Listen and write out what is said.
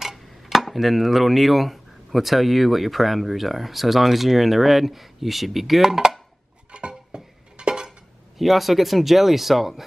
And then the little needle will tell you what your parameters are. So as long as you're in the red, you should be good. You also get some jelly salt.